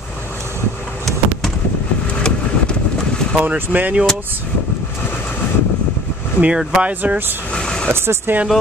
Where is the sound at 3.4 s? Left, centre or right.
Right.